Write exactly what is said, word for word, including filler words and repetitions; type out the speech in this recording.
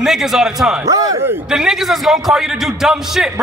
Niggas all the time. Right. The niggas is gonna call you to do dumb shit, bro.